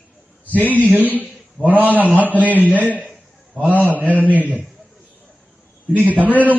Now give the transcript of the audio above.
செய்திகள் வராத நாட்களே இல்லை, வராத நேரமே இல்லை. இன்னைக்கு தமிழகம்.